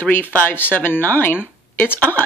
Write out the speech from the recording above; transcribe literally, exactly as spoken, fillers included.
three, five, seven, nine, it's odd.